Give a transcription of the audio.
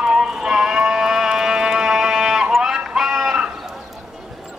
الله أكبر.